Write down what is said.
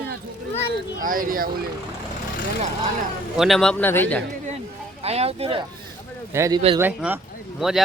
આ એરિયા ઓલી. ઓને માપના થઈ જાય. અહીંયા આવતી રે. હે દીપેશભાઈ? હા. મોજ.